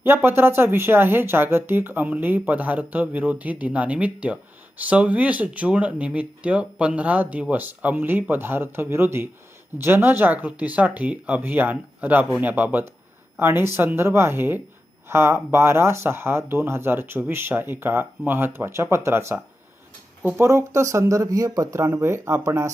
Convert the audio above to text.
या पत्राचा विषय आहे जागतिक अंमली पदार्थ विरोधी दिनानिमित्त 26 जून निमित्त 15 दिवस अंमली पदार्थ विरोधी जनजागृतीसाठी अभियान राबवण्याबाबत आणि संदर्भ आहे हा 12/6/2024च्या एका महत्त्वाच्या पत्राचा. उपरोक्त संदर्भीय पत्रान्वये आपणास.